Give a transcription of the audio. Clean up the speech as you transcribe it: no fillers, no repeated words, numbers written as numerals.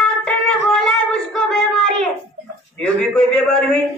Doctor ने बोला है मुझको बीमारी है। ये भी कोई बीमारी हुई?